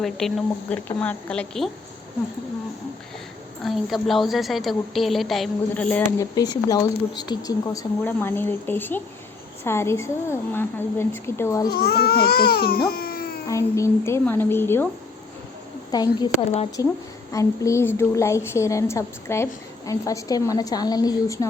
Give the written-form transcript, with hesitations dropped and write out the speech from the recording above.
పెట్టిండు ముగ్గురికి మా అక్కలకి. ఇంకా బ్లౌజెస్ అయితే కుట్టియలే, టైం కుదరలేదు అని చెప్పేసి బ్లౌజ్ స్టిచ్చింగ్ కోసం కూడా మనీ పెట్టేసి శారీస్ మా హస్బెండ్స్కి టవల్స్ అయితే పెట్టేసిండు. అండ్ ఇంతే మన video. Thank you for watching and please do like, share and subscribe. And first time మన ఛానల్ని చూసిన.